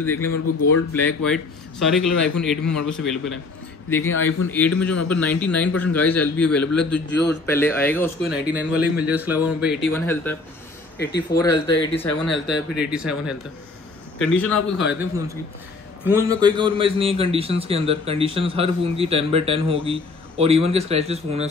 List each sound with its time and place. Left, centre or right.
0.0 s speech: centre
0.3 s speech: left
0.9 s a man's voice: centre
4.5 s a man's voice: centre
8.5 s a man's voice: centre
11.0 s speech: left
11.3 s speech: centre
12.3 s a man's voice: centre